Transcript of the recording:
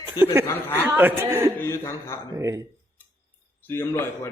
ที่เป็นสังขะ คืออยู่สังขะ เอ้ย ซื้อเอ็มร้อยขวด